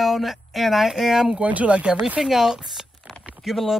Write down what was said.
And I am going to, like everything else, give it a little